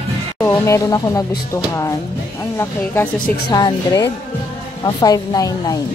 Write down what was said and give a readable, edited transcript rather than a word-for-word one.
So, meron ako nagustuhan. Ang laki. Kaso 600. 599.